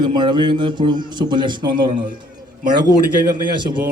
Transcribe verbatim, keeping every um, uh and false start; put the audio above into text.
മഴ പെയ്യുന്നത് എപ്പോഴും ശുഭലക്ഷണം എന്ന് പറയുന്നത്. മഴ കൂടിക്കഴിഞ്ഞിട്ടുണ്ടെങ്കിൽ അശുഭം.